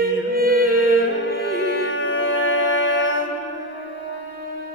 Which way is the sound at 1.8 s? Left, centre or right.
Left.